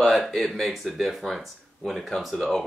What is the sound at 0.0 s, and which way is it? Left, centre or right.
Speech, centre.